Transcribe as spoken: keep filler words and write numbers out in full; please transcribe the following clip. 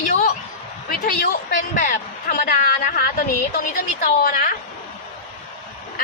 ยุ วิทยุเป็นแบบธรรมดานะคะ ตัวนี้ตรงนี้จะมีจอนะ